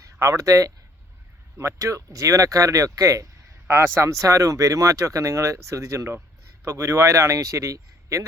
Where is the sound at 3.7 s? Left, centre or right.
Right.